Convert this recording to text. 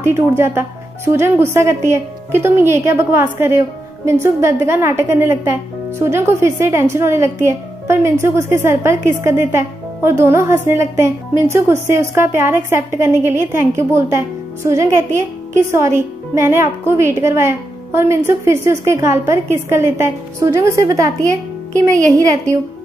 ही टूट जाता। सूजन गुस्सा करती है कि तुम ये क्या बकवास कर रहे हो। मिनसुक दर्द का नाटक करने लगता है। सूजन को फिर से टेंशन होने लगती है, पर मिनसुक उसके सर पर किस कर देता है और दोनों हंसने लगते हैं। मिनसुक उससे उसका प्यार एक्सेप्ट करने के लिए thank you बोलता है। सूजन कहती है कि सॉरी, मैंने आपको वेट करवाया, और मिनसुक फिर से उसके गाल पर किस कर लेता है। सूजन उसे बताती है कि मैं यहीं रहती हूँ।